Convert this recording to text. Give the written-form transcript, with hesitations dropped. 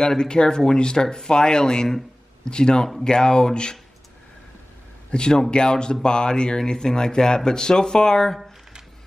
Got to be careful when you start filing that you don't gouge the body or anything like that. But so far,